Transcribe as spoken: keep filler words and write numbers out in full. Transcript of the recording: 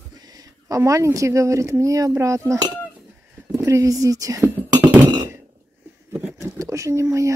А маленький говорит, мне обратно привезите. Тоже не моя.